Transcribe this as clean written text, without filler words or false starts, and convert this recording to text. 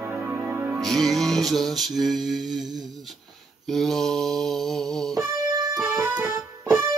Jesus is Lord.